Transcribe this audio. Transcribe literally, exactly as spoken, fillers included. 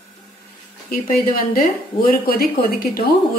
இப்போ இது வந்து ஒரு கொதி கொதிக்கட்டும்.